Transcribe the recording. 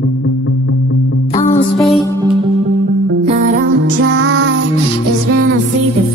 Don't speak, no, don't try. It's been a secret.